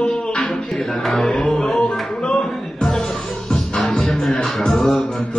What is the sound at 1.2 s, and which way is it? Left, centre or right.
A capella, left.